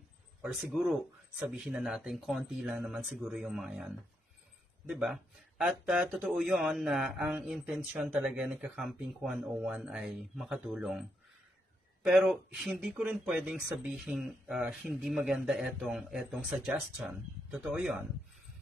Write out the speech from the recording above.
Or siguro sabihin na natin konti lang naman siguro yung mga yan. 'Di ba? At totoo yon na ang intensyon talaga ni Kakampink 101 ay makatulong. Pero hindi ko rin pwedeng sabihin hindi maganda etong suggestion. Totoo yon.